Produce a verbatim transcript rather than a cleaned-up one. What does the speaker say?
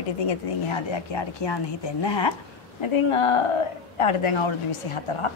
ඉතින් එතනින් එහා දෙයක් එයාට කියන්න හිතෙන්නේ නැහැ. ඉතින් එයාට දැන් අවුරුදු විසිහතරක්.